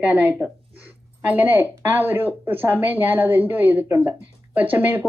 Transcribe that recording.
കേൾക്കാനായിട്ട്. അങ്ങനെ ആ ഒരു സമയം ഞാനത് എൻജോയ് ചെയ്തിട്ടുണ്ട്. കൊച്ചമ്മയിൽ.